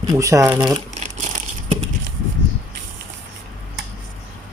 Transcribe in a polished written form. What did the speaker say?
บูชานะครับ